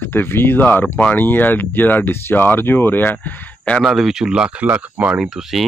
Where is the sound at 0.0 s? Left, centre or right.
Left.